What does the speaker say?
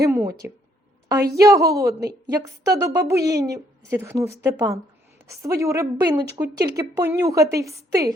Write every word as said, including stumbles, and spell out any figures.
Бегемотів. А я голодний, як стадо бабуїнів, зітхнув Степан. Свою рибиночку тільки понюхати й встиг.